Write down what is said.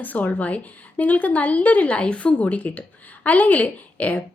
സോൾവായി നിങ്ങൾക്ക് നല്ലൊരു ലൈഫും കൂടി കിട്ടും. അല്ലെങ്കിൽ.